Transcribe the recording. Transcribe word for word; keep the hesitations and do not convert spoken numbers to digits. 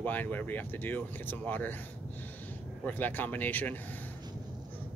Rewind, whatever you have to do, get some water, work that combination.